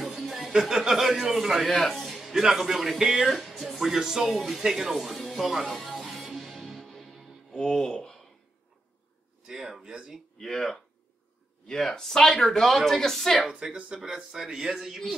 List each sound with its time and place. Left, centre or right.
0.0 s a sound: centre
0.5 s speech: centre
1.7 s speech: centre
3.3 s speech: centre
5.2 s music: centre
7.7 s speech: centre
9.5 s speech: centre
10.3 s speech: centre
13.5 s speech: right